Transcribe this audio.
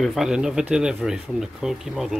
We've had another delivery from the Corgi Model.